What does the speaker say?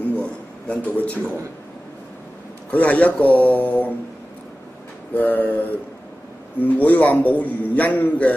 喎，印度嘅哲學，佢係一個唔會話冇原因嘅。